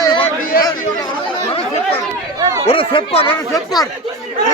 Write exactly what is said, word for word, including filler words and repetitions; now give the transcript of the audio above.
ওরে সেভ কর, ওরে সেভ কর।